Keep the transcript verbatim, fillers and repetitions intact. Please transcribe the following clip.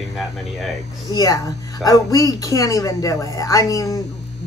That many eggs. Yeah. So. Uh, we can't even do it. I mean,